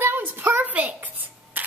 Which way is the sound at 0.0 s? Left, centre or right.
Right.